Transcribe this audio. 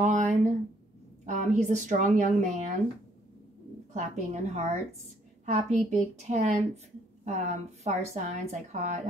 He's a strong young man, clapping and hearts. Happy big 10th, fire signs like hot.